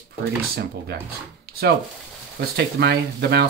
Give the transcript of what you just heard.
Pretty simple, guys. So let's take the mouse.